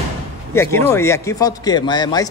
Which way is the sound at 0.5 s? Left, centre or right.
Centre.